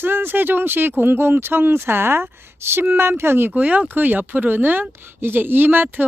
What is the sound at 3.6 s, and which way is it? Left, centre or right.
Speech, right.